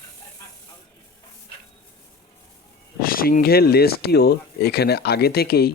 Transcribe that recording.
সিংহের লেজটিও এখানে আগে থেকেই।